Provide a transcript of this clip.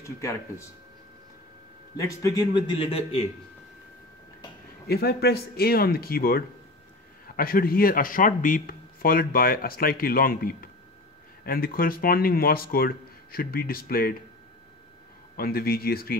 Characters. Let's begin with the letter A. If I press A on the keyboard, I should hear a short beep followed by a slightly long beep, and the corresponding Morse code should be displayed on the VGA screen.